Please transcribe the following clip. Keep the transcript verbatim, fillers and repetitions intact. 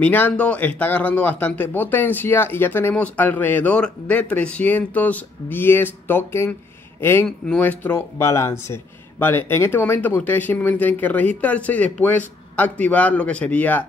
Minando, está agarrando bastante potencia y ya tenemos alrededor de trescientos diez tokens en nuestro balance. Vale, en este momento pues ustedes simplemente tienen que registrarse y después activar lo que sería